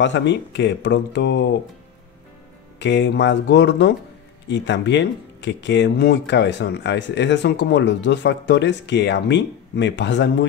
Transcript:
Pasa a mí que de pronto quede más gordo y también que quede muy cabezón. A veces esos son como los dos factores que a mí me pasan mucho.